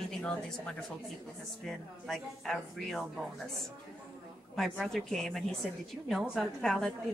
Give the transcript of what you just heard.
Meeting all these wonderful people has been like a real bonus. My brother came and he said, "Did you know about Palette?